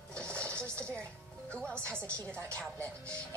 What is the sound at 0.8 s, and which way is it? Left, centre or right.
A woman's voice, centre.